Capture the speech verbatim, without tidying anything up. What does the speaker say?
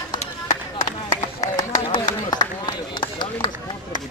Da, najviše. Da li imaš potrebu? Da li imaš potrebu?